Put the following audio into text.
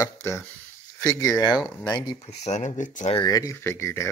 To figure out. 90% of it's already figured out.